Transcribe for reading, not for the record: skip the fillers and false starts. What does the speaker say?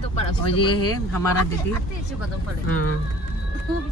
और ये है हमारा दीदी। हाँ।